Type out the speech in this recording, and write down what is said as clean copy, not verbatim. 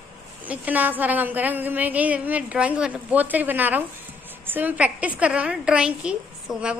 इतना सारा काम कर रहा हूँ क्योंकि मैं ड्राइंग बहुत सारी बना रहा हूँ। सो मैं प्रैक्टिस कर रहा हूँ ड्राइंग की। सो मैं।